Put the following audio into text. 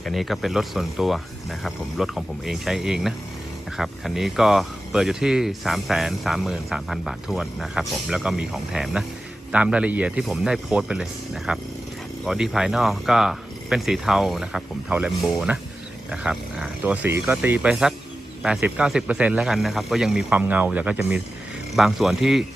คันนี้ก็เป็นรถส่วนตัวนะครับผมรถของผมเองใช้เองนะครับคันนี้ก็เปิดอยู่ที่ 333,000 บาทถ้วนนะครับผมแล้วก็มีของแถมนะตามรายละเอียดที่ผมได้โพสต์ไปเลยนะครับ บอดี้ภายนอกก็เป็นสีเทานะครับผมเทาแลมโบนะครับตัวสีก็ตีไปสัก 80-90%แล้วกันนะครับ ก็ยังมีความเงาแต่ก็จะมี บางส่วนที่